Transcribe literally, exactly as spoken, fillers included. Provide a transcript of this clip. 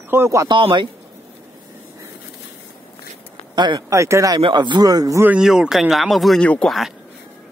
Không có quả to mấy. Đây, đây, cây này mới gọi vừa vừa nhiều cành lá mà vừa nhiều quả.